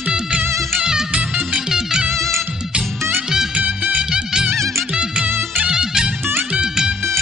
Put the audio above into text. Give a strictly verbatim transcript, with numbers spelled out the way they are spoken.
(no speech)